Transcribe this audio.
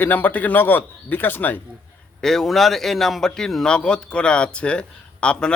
এই নাম্বারটিকে নগদ, বিকাশ নাই। ওনার এই নাম্বারটি নগদ করা আছে। আপনারা।